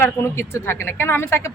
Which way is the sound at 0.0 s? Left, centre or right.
Left.